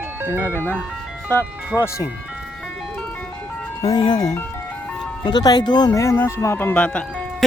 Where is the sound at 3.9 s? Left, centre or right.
Left.